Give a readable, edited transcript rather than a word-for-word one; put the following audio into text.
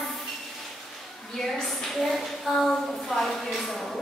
Years. Years old. 5 years old.